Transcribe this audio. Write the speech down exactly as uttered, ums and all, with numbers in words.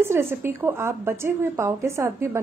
इस रेसिपी को आप बचे हुए पाव के साथ भी बना।